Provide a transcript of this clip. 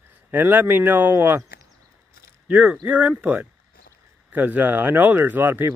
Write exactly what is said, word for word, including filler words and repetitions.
And let me know uh, your, your input, 'cause uh, I know there's a lot of people.